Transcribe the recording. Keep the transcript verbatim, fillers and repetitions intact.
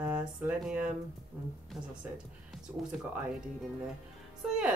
Uh, selenium, as I said, it's also got iodine in there. So yeah.